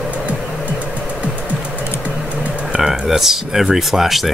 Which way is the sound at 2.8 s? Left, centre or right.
Centre.